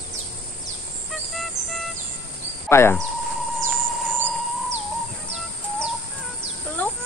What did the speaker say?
Apa ya? Peluk.